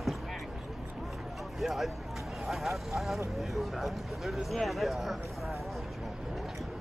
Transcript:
Yeah, I have a few. They're just Yeah, that's perfect size.